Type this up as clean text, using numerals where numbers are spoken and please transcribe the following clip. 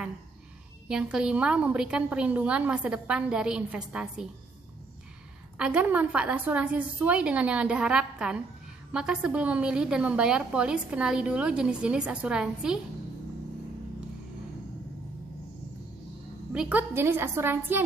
Yang kelima, memberikan perlindungan masa depan dari investasi. Agar manfaat asuransi sesuai dengan yang Anda harapkan, maka sebelum memilih dan membayar polis, kenali dulu jenis-jenis asuransi. Berikut jenis asuransi yang